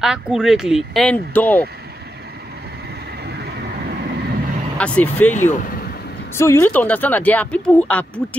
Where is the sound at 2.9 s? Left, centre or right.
Right.